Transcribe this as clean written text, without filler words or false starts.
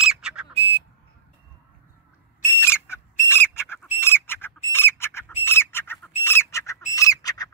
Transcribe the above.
(no speech)